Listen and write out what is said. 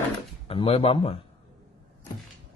Anh mới bấm à.